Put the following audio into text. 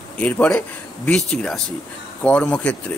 এরপরে বৃশ্চিক রাশি, কর্মক্ষেত্রে।